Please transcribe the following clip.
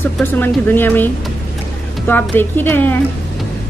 सबका सुमन की दुनिया में। तो आप देख ही रहे हैं।